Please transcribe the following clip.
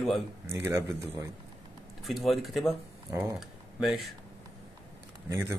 قوي. نيجي لقبل ال divide. في divide كاتبها؟ آه. ماشي. Negative.